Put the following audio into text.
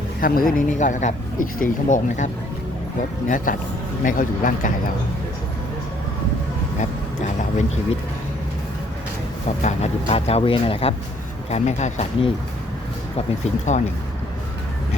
ถ้ามื้อนี้นี่ก็เท่ากับอีก 4 ชั่วโมงนะครับ ลดเนื้อสัตว์ไม่เข้าสู่ร่างกายเรา ครับการละเว้นชีวิต ก็การอธิปาตาเวนนั่นแหละครับ การไม่ฆ่าสัตว์นี่ ก็เป็นสิ่งข้อหนึ่ง